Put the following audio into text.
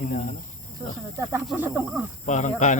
Susunod, tatapon na itong Parang kanin.